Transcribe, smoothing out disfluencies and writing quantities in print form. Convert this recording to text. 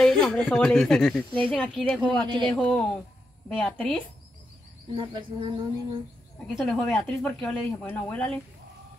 No, hombre, solo le dicen aquí dejó Beatriz. Una persona anónima. Aquí se lo dejó Beatriz porque yo le dije, bueno, abuela, le.